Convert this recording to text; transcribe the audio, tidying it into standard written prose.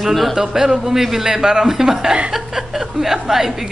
Nagluluto, pero bumibili para may maibigay.